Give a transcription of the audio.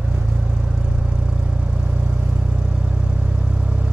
(no speech)